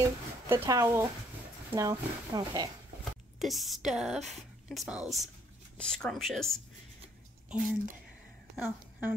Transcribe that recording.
The towel. No? Okay. This stuff, it smells scrumptious. And, oh,